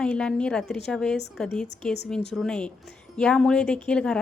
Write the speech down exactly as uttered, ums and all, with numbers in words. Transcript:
महिलांनी रात्रीच्या वेळेस कधीच केस विंचरू नये. यामुळे देखील घरात.